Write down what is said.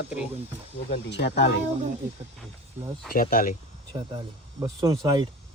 46. 31 plus 46. 46, 260.